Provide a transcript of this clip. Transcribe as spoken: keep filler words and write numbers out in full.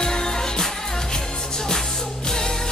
(no speech)